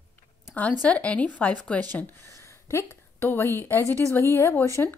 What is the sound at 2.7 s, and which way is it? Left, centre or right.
A woman's voice, left.